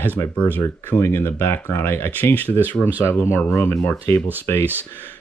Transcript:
As my birds are cooing in the background, I changed to this room so I have a little more room and more table space.